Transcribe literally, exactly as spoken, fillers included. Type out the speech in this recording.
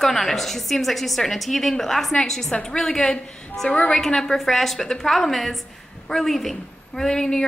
Going on. She seems like she's starting to teething, but last night she slept really good. So we're waking up refreshed, but the problem is we're leaving. We're leaving New York.